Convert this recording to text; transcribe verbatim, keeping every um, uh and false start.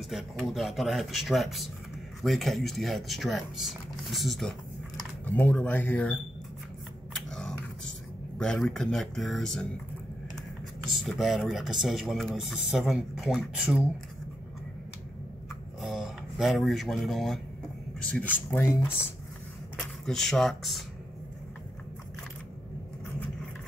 That hold I thought I had the straps. Redcat usually had the straps. This is the, the motor right here. Um, battery connectors, and this is the battery. Like I said, it's running on this is seven point two. Uh, battery is running on. You can see the springs, good shocks.